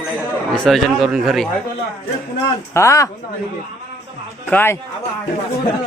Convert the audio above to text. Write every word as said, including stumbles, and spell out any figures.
विसर्जन करून घरी. हा काय?